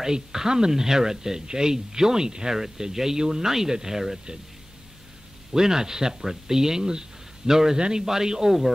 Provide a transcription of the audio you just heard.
A common heritage, a joint heritage, a united heritage. We're not separate beings, nor is anybody over.